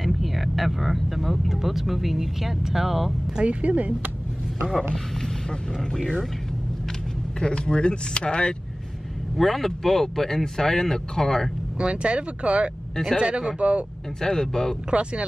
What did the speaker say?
Here ever. The boat's moving. You can't tell. How you feeling? Oh, fucking weird. Because we're inside. We're on the boat, but inside in the car. We're inside of a car, inside of a boat. Inside of the boat. Crossing a